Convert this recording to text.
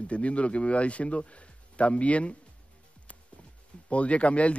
Entendiendo lo que me va diciendo, también podría cambiar el